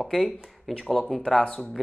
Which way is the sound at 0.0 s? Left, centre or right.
Centre.